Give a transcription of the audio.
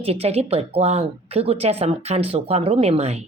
จิตใจที่เปิดกว้าง คือกุญแจสำคัญสู่ความรู้ใหม่ๆ